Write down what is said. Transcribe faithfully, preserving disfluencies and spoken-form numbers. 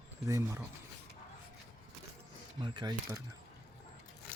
இதே மரம். மாதிரி காய் பாருங்கள்.